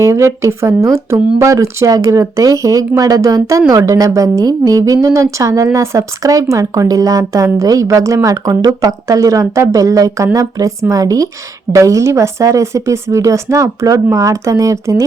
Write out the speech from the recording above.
Favourite ಟಿಫನ್ನು ತುಂಬ ರುಚಿಯಾಗಿರುತ್ತೆ. ಹೇಗೆ ಮಾಡೋದು ಅಂತ ನೋಡೋಣ ಬನ್ನಿ. ನೀವಿನ್ನೂ ನನ್ನ ಚಾನಲ್ನ ಸಬ್ಸ್ಕ್ರೈಬ್ ಮಾಡ್ಕೊಂಡಿಲ್ಲ ಅಂತ ಅಂದರೆ ಇವಾಗಲೇ ಮಾಡಿಕೊಂಡು ಪಕ್ಕದಲ್ಲಿರೋಂಥ ಬೆಲ್ ಐಕನ್ನ ಪ್ರೆಸ್ ಮಾಡಿ. ಡೈಲಿ ಹೊಸ ರೆಸಿಪೀಸ್ ವೀಡಿಯೋಸ್ನ ಅಪ್ಲೋಡ್ ಮಾಡ್ತಾನೆ ಇರ್ತೀನಿ.